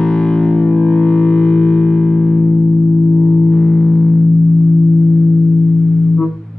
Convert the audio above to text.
(no speech)